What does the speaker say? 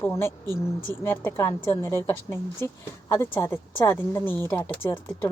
Spoon ഇഞ്ചി, നേരത്തെ കാണിച്ചു തന്നില്ല ഒരു കഷ്ണം ഇഞ്ചി, അത് ചതച്ച് അതിന്റെ നീരാട്ട് ചേർത്തിട്ടുള്ളൂ.